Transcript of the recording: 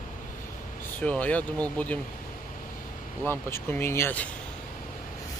Все, я думал, будем лампочку менять.